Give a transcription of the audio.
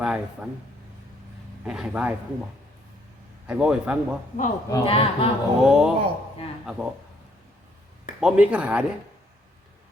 ว่าให้ฟัง ให้ว่าให้ฟังบ่ ให้เว้าให้ฟังบ่ เว้า จ้า เว้า โอ้ จ้า เอา บ่มีคาถาเด้